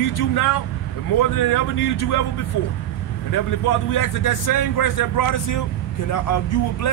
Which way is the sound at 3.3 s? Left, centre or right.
Left.